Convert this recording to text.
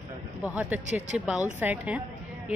बहुत अच्छे अच्छे बाउल सेट हैं। ये।